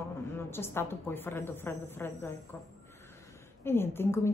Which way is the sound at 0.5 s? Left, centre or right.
Centre.